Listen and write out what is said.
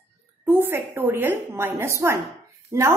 2 factorial minus 1. Now